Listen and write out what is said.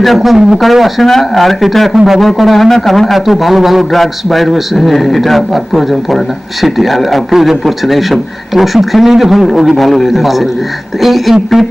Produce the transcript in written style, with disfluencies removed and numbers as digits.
এটা খুব উপকারেও আসে না, আর এটা এখন ব্যবহার করা হয় না, কারণ এত ভালো ভালো ড্রাগস বাইর হয়েছে যে এটা আর প্রয়োজন পড়ে না। সেটি আর প্রয়োজন পড়ছে না, এইসব ওষুধ খেলেই যখন রোগী ভালো হয়ে যাচ্ছে। তো এই।